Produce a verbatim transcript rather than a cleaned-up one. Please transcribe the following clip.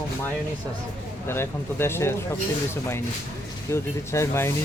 Mayonnaise আছে, যারা এখন তো দেশে সবচেয়ে বেশি মায়োনিস, কেউ যদি চায় মায়োনিস।